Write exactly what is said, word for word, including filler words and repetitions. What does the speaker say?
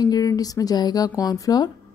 Ingredient इसमें जाएगा cornflour.